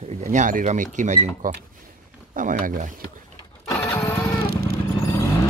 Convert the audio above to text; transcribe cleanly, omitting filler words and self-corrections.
Ugye nyárira még kimegyünk na, majd meglátjuk.